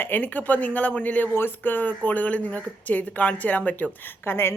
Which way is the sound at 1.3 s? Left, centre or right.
Left.